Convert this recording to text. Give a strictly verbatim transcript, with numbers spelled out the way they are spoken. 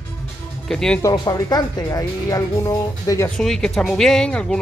Que tienen todos los fabricantes. Hay algunos de Yasui que están muy bien, algunos.